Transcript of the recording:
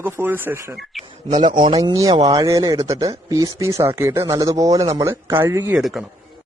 Full session. നല്ല ഉണങ്ങിയ വാഴയില എടുത്തിട്ട് പീസ് പീസ് ആക്കിയിട്ട് നല്ലതുപോലെ നമ്മൾ കഴുകിയെടുക്കണം.